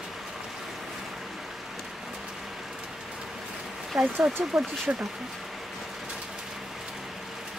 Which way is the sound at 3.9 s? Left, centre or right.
Centre.